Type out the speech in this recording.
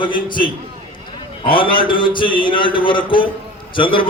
తొలగించి ఆనాటి నుంచి ఈనాటి వరకు చంద్రబాబు.